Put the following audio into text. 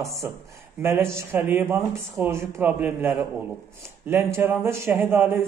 Asıb. Mələk Şıxəliyevanın psixoloji problemləri olub. Lənkəranda şəhid ailə.